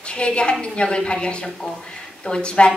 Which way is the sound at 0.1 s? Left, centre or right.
Left.